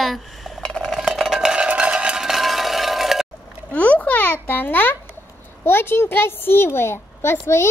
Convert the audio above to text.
Муха эта, она очень красивая по своей.